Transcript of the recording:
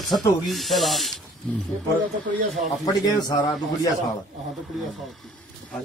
छत होगी पहला ऊपर पड़ गया सारा दुकड़िया साल। हाँ, दुकड़िया साल।